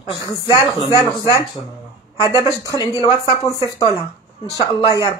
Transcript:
غزال غزال غزال. هذا باش تدخل عندي الواتساب ونصيفطوا لها ان شاء الله يا رب.